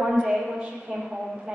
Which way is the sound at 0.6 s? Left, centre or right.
Right.